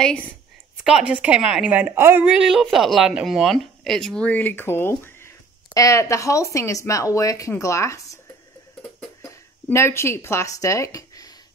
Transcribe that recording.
Scott just came out and he went, oh, I really love that lantern one. It's really cool. The whole thing is metalwork and glass. No cheap plastic.